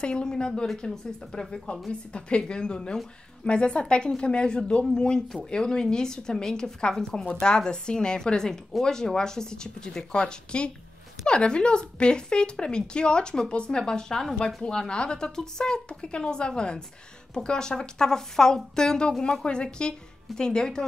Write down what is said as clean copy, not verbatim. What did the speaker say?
Iluminador aqui, não sei se dá pra ver com a luz, se tá pegando ou não, mas essa técnica me ajudou muito. Eu no início também, que eu ficava incomodada assim, né? Por exemplo, hoje eu acho esse tipo de decote aqui maravilhoso, perfeito pra mim, que ótimo, eu posso me abaixar, não vai pular nada, tá tudo certo. Por que que eu não usava antes? Porque eu achava que tava faltando alguma coisa aqui, entendeu? Então